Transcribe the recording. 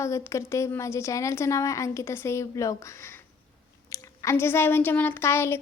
स्वागत करते. माझ्या चॅनलचं नाव आहे अंकिता सई ब्लॉग. आमच्या साहेबांच्या मनात काय आले?